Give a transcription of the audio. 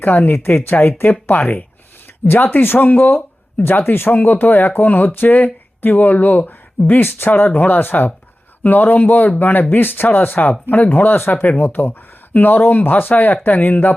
নিতে চাইতে পারে। জাতিসংঘ তো এখন হচ্ছে কি বলবো, বিষ ছাড়া ঢোঁড়া সাপ, নরম মানে বিষ ছাড়া সাপ মানে ঢোঁড়া সাপের মতো নরম ভাষায় একটা নিন্দা।